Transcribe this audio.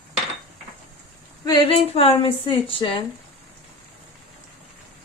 Ve renk vermesi için.